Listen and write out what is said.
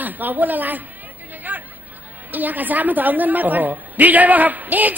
ขอบคุณหลายๆ อีหยังกะซ่างมันต้องเอาเงินมาก่อน โอ้โห ดีใจบ่ครับ ดีใ